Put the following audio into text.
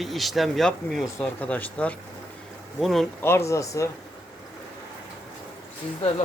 İşlem yapmıyorsa arkadaşlar, bunun arızası sizlerle.